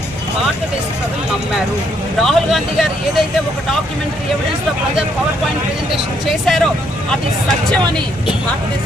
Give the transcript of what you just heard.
భారతదేశ ప్రజలు నమ్మారు. రాహుల్ గాంధీ గారు ఏదైతే ఒక డాక్యుమెంటరీ ఎవిడెన్స్తో power point presentation చేశారో అది సత్యమని భారతదేశ.